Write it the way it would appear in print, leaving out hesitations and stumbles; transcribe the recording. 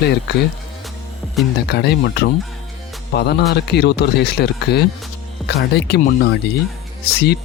இருக்குது. இந்த கடை மற்றும் 16க்கு 21 சைஸில் இருக்குது. கடைக்கு முன்னாடி சீட்.